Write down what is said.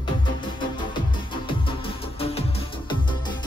(no speech)